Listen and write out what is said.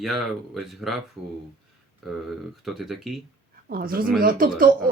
Я ось грав у "Хто ти такий?" А, зрозуміло. Мене була Тобто.